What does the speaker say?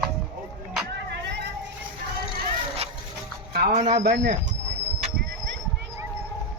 ખાવાના બને.